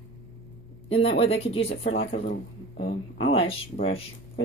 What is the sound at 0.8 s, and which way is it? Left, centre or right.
Speech, left.